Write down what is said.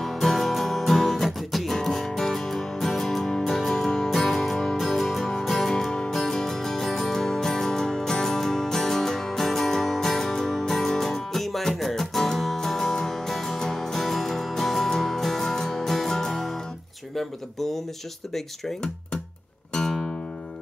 Back to G. E minor. So remember, the boom is just the big string.